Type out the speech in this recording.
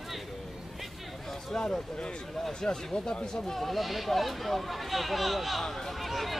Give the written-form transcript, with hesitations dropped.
Claro, pero o sea, si vos estás pisando y tenés la pelota adentro, se corre igual.